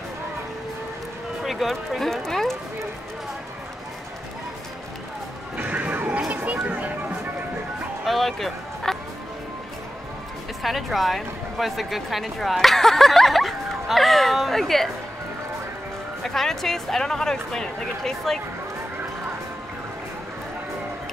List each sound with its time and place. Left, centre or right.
1.4 s speech: centre
5.6 s music: right
8.0 s music: centre
10.6 s speech: centre
16.2 s speech: centre